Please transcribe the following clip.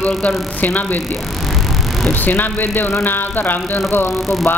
बोलकर सेना भेज दिया। जब सेना भेज दिया, उन्होंने आकर रामचंद्र को उनको।